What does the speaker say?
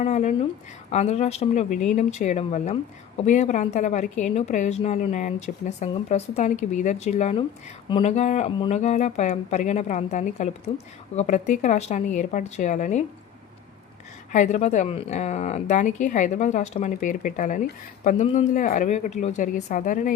తెలంగాణను ఆంధ్ర రాష్ట్రంలో విలీనం చేయడం వల్ల ఉభయ ప్రాంతాల వారికి ఎన్నో ప్రయోజనాలు ఉన్నాయని చెప్పిన సంఘం ప్రస్తుతానికి బీదర్ జిల్లాను మునగాల పరిగణ ప్రాంతాన్ని కలుపుతూ ఒక ప్రత్యేక రాష్ట్రాన్ని ఏర్పాటు చేయాలని, దానికి హైదరాబాద్ రాష్ట్రం అని పేరు పెట్టాలని 1961లో జరిగే సాధారణ.